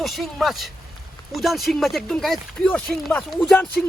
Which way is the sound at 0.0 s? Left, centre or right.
Centre.